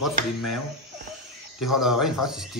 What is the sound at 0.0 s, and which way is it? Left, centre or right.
Speech, left.